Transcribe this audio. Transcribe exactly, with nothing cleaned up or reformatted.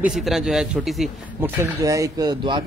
इसी तरह जो है छोटी सी मुख्तसर जो है एक दुआ।